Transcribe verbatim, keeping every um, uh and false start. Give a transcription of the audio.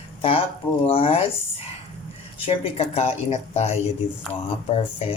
Tapos, syempre kakain na tayo, di ba? Perfect.